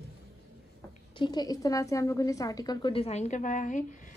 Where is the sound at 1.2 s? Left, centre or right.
Centre.